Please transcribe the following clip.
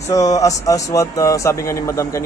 So as what sabi nga ni Madam kanina,